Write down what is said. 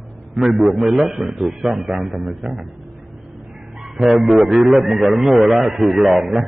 ไม่บวกไม่ลบถูกต้องตามธรรมชาติ พอบวกหรือลบมันก็โง่แล้วถูกหลอกแล้ว